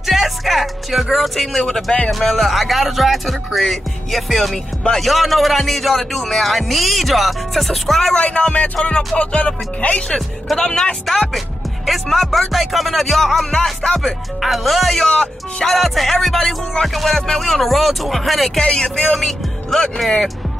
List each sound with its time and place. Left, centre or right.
0.0 s music: centre
1.3 s speech: centre
1.9 s speech: left
2.3 s speech: centre
8.1 s music: left
9.8 s speech: left
10.1 s speech: centre
18.6 s speech: left
19.1 s speech: centre